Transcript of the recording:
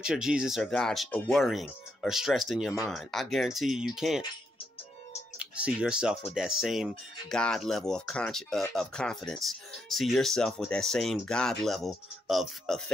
Picture Jesus or God worrying or stressed in your mind. I guarantee you, you can't. See yourself with that same God level of confidence. See yourself with that same God level of faith.